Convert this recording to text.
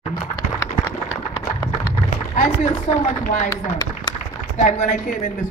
I feel so much wiser than when I came in this